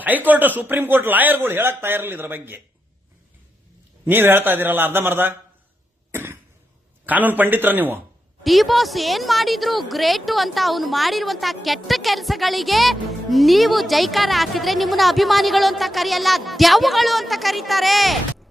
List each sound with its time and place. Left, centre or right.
0.3 s a man's voice: right
4.0 s a man's voice: right
7.0 s a man's voice: right
8.4 s a woman's voice: centre